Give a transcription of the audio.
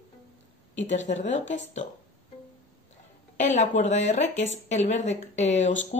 Y tercer dedo, que es Do. En la cuerda de Re, que es el verde oscuro,